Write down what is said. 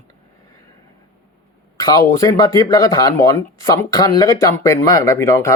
เข่าเส้นพระทิพย์และก็ฐานหมอนสำคัญและก็จำเป็นมากนะพี่น้องครับ